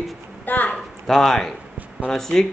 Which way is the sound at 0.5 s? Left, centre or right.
Left.